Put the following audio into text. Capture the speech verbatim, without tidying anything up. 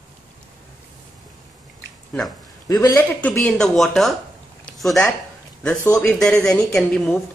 Now we will let it to be in the water so that the soap, if there is any, can be moved.